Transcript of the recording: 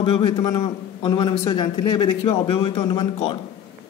ଅବ୍ୟବହିତ ଅନୁମାନ ବିଷୟ ଜାଣିଥିଲେ। ଏବେ ଦେଖିବା ଅବ୍ୟବହିତ ଅନୁମାନ କ'ଣ।